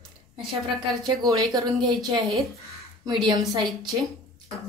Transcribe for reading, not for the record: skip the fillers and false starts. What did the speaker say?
अशा प्रकारचे गोळे करून घ्यायचे आहेत मीडियम साईजचे.